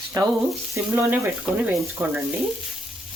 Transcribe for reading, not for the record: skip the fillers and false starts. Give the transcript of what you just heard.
Stove సిమ్లోనే పెట్టుకొని వేయించుకోండి.